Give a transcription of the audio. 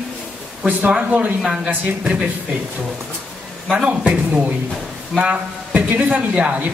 Questo angolo rimanga sempre perfetto, ma non per noi, ma perché noi familiari.